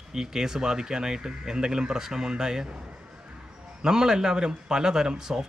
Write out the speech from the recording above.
ഈ കേസ് വാദിക്കാനായിട്ട് എന്തെങ്കിലും പ്രശ്നമുണ്ടായാൽ? നമ്മളെല്ലാവരും പലതരം സോഫ്റ്റ്